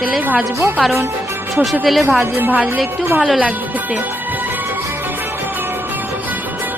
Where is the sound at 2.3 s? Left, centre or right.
Right.